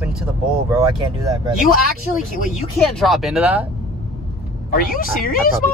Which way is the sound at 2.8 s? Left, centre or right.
Centre.